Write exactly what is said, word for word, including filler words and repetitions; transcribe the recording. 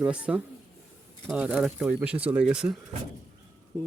বাচ্চা, আর আর একটা ওই পাশে চলে গেছে।